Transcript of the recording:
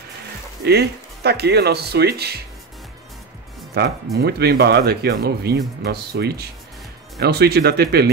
E tá aqui o nosso switch, tá? Muito bem embalado aqui, ó, novinho, nosso switch. É um switch da TP-Link.